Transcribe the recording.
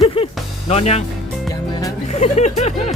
นอนยัง ยังนะฮะ